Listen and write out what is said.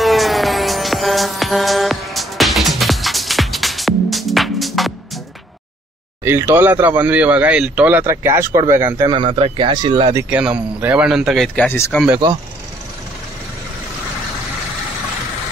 ಇಲ್ಲಿ ಟೋಲ್ ಹತ್ರ ಬಂದ್ವಿ ಇವಾಗ. ಇಲ್ಲಿ ಟೋಲ್ ಹತ್ರ ಕ್ಯಾಶ್ ಕೊಡ್ಬೇಕಂತೆ, ನನ್ನ ಹತ್ರ ಕ್ಯಾಶ್ ಇಲ್ಲ, ಅದಕ್ಕೆ ನಮ್ಮ ರೇವಣ್ಣನ್ ತಗೈತ್ ಕ್ಯಾಶ್ ಇಸ್ಕೊಬೇಕು.